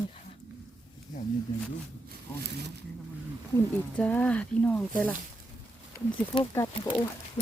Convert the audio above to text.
นี่ค่ะ พุ่นอีกจ้าพี่น้องใจละ เพิ่นสิโฟกัสให้บ่โอ้ย